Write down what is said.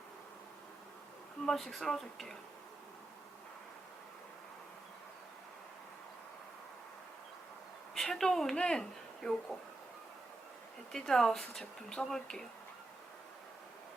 한 번씩 쓸어줄게요. 섀도우는 요거 에뛰드하우스 제품 써볼게요.